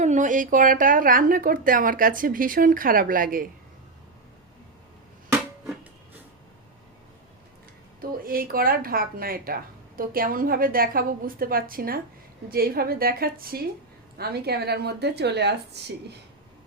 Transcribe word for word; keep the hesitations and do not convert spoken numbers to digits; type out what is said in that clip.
জন্য এই কড়াটা রান্না করতে আমার কাছে ভীষণ খারাপ লাগে। তো এই কড়ার ঢাকনা এটা তো কেমনভাবে দেখাবো বুঝতে পারছি না, যেইভাবে দেখাচ্ছি আমি ক্যামেরার মধ্যে চলে আসছি।